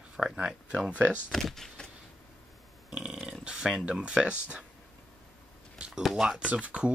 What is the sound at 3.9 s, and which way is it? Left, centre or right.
Speech, right.